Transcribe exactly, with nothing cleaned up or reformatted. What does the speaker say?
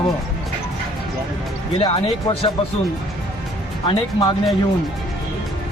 गेल्या अनेक वर्षापासून अनेक मागण्या घेऊन.